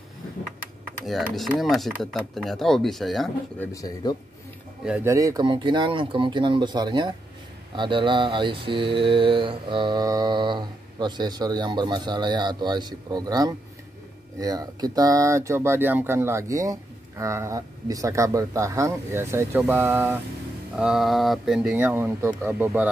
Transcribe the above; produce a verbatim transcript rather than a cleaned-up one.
Ya, di sini masih tetap ternyata, oh bisa ya, sudah bisa hidup. Ya, jadi kemungkinan kemungkinan besarnya adalah I C eh, prosesor yang bermasalah ya, atau I C program. Ya, kita coba diamkan lagi, uh, bisakah bertahan? Ya, saya coba uh, pendingnya untuk uh, beberapa.